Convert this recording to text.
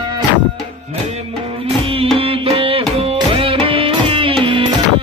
है मुरीदो।